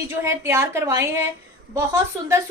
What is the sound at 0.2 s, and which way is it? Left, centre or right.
A woman's voice, centre.